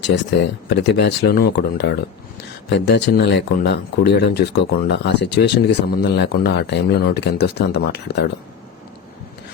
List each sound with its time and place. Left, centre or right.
0.0 s speech: left